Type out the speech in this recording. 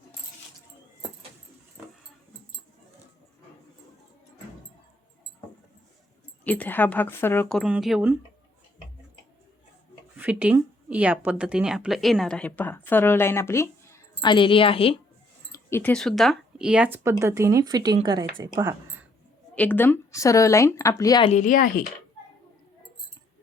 इथे हा भाग सरळ करून घेऊन फिटिंग या पद्धतीने आपलं येणार आहे. पहा, सरळ लाईन आपली आलेली आहे. इथे सुद्धा याच पद्धतीने फिटिंग करायचं आहे. पहा, एकदम सरळ लाईन आपली आलेली आहे.